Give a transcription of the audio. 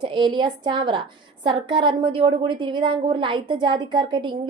ഏലിയാസ് ചാവറ. സർക്കാർ അനുമതിയോടുകൂടി തിരുവിതാംകൂറിൽ അയിത്ത ജാതിക്കാർക്കായിട്ട്